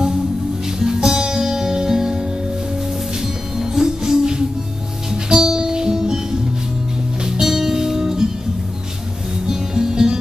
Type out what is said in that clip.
(no speech)